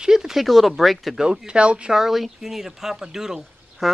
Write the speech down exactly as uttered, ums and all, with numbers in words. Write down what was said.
She had to take a little break to go tell Charlie. You need a Papa Doodle.